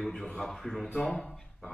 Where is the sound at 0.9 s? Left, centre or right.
Left.